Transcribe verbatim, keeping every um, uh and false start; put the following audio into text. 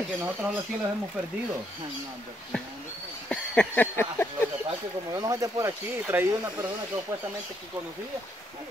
Que nosotros los aquí los hemos perdido. Ah, lo que pasa es que como yo no soy de por aquí, traí una persona que supuestamente que conocía.